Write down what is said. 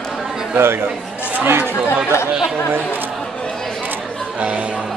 There we go. Beautiful. Hold that there for me. And